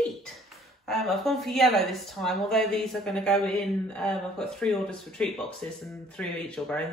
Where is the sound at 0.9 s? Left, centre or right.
Centre.